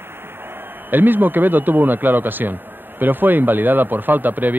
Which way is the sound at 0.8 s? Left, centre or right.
Right.